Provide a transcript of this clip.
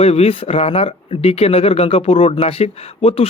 वय 20, राहणार DK Nagar, Gangapur road, Nashik व तुषार.